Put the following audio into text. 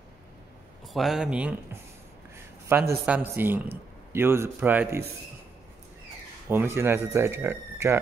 欢迎，Find something, use practice。我们现在是在这儿。